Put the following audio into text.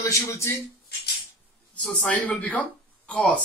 Ratio will change. So sine will become cos.